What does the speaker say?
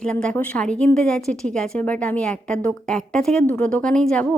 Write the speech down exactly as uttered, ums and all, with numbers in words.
দেখো শাড়ি কিনতে যাচ্ছি ঠিক আছে, বাট আমি একটা একটা থেকে দুটো দোকানেই যাব।